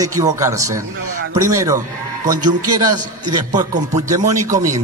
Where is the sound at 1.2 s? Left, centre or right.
Right.